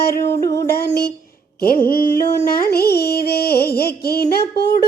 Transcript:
కెల్లున నీవే ఎక్కినప్పుడు.